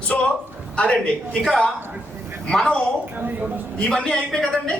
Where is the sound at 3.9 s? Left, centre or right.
Centre.